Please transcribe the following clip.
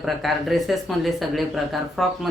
प्रकार, ड्रेसेसमधले सगळे प्रकार, फ्रॉक.